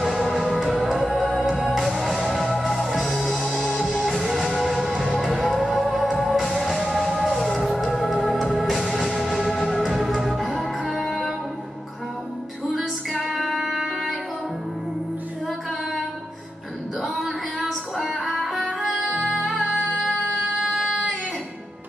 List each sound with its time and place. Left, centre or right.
0.0 s music: centre
12.7 s music: centre
17.0 s music: centre
18.9 s music: right